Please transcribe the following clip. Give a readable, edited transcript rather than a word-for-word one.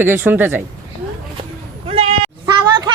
থেকে শুনতে চাই। ছাগল।